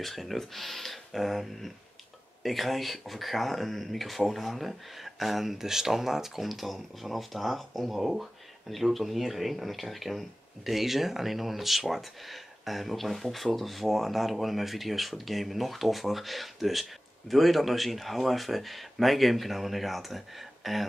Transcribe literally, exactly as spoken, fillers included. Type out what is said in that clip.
Heeft geen nut. Um, ik krijg, of ik ga een microfoon halen. En de standaard komt dan vanaf daar omhoog. En die loopt dan hierheen. En dan krijg ik hem deze, alleen nog in het zwart. Um, ook met een popfilter voor. En daardoor worden mijn video's voor het gamen nog toffer. Dus wil je dat nou zien, hou even mijn gamekanaal in de gaten. En